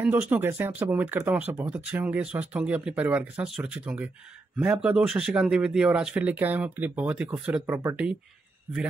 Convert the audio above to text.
दोस्तों, कैसे हैं आप सब? उम्मीद करता हूं आप सब बहुत अच्छे होंगे, स्वस्थ होंगे, अपने परिवार के साथ सुरक्षित होंगे। मैं आपका दोस्त शशिकांत द्विवेदी और आज फिर लेके आया हूं आपके लिए बहुत ही खूबसूरत प्रॉपर्टी।